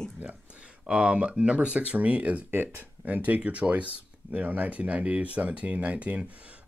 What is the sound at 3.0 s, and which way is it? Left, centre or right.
Speech, right.